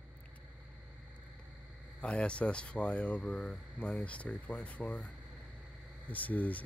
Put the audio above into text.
ISS flyover minus 3.4. This is